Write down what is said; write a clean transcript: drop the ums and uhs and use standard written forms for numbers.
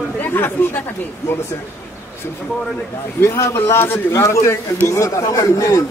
They have two database. You understand? We have a lot of See a lot of people things and you learn a lot of common name.